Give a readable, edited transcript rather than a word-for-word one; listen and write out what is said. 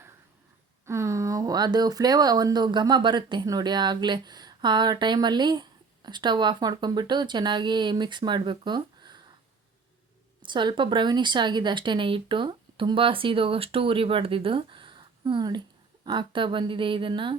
ಅದು ಫ್ಲೇವರ್ ಒಂದು ಘಮ ಬರುತ್ತೆ ನೋಡಿ ಆಗಲೇ. ಆ ಟೈಮಲ್ಲಿ ಸ್ಟವ್ ಆಫ್ ಮಾಡ್ಕೊಂಬಿಟ್ಟು ಚೆನ್ನಾಗಿ ಮಿಕ್ಸ್ ಮಾಡಬೇಕು. ಸ್ವಲ್ಪ ಬ್ರೌನಿಶ್ ಆಗಿದೆ ಅಷ್ಟೇ ಹಿಟ್ಟು, ತುಂಬ ಸೀದೋಗೋಷ್ಟು ಉರಿಬಾರ್ದಿದು. ನೋಡಿ, ಆಗ್ತಾ ಬಂದಿದೆ ಇದನ್ನು.